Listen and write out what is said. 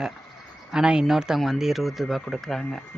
ஆனால் இன்னொருத்தவங்க வந்து 20 ரூபா கொடுக்குறாங்க.